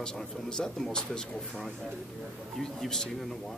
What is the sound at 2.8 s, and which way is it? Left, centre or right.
Speech, centre.